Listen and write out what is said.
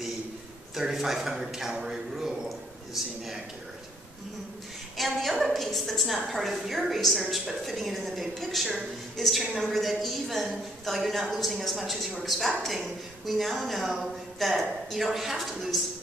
The 3,500 calorie rule is inaccurate. Mm-hmm. And the other piece that's not part of your research, but fitting it in the big picture, is to remember that even though you're not losing as much as you were expecting, we now know that you don't have to lose